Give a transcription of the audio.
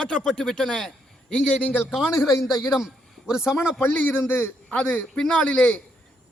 மாற்றப்பட்டு விட்டன. இங்கே நீங்கள் காணுகிற இந்த இடம் ஒரு சமண பள்ளி இருந்து அது பின்னாளிலே